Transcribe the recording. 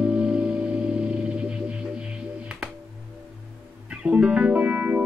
(no speech)